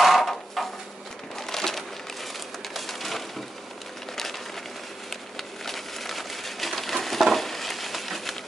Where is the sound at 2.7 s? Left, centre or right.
Centre.